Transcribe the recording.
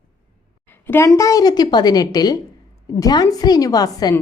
2018-ൽ Dhyan Sreenivasan.